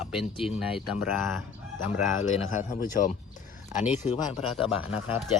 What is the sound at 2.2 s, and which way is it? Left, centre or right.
A man's voice, left.